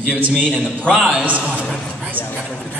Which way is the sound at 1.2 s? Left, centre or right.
Right.